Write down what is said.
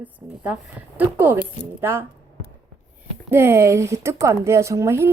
뜯고 오겠습니다. 네, 이렇게 뜯고 안 돼요. 정말.